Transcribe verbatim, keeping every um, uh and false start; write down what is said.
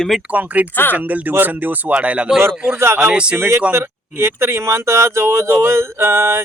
Cement कॉन्क्रीटचं हा, जंगल दिवसेंदिवस वाढायला लागले. भरपूर जागा होती. आणि सिमेंट एक तर एक तर इमानत जवळजवळ अं,